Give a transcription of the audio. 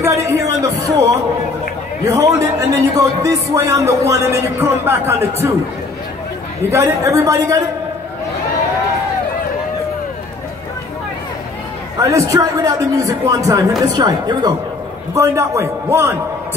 Got it here on the 4. You hold it and then you go this way on the 1 and then you come back on the 2. You got it? Everybody got it? All right, let's try it without the music one time. Let's try it. Here we go. We're going that way. 1,